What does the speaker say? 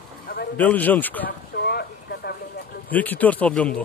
Белый жемчуг. 2.4 объемдуу.